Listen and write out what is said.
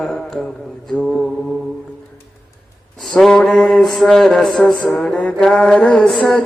કમજોર. સોળે સરસ શણગાર.